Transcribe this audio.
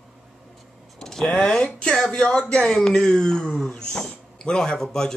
Jank Caviar Game News. We don't have a budget.